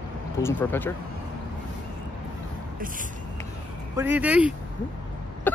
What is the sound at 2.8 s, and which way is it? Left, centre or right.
Speech, right.